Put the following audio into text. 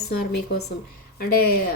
మీకోసం. అంటే.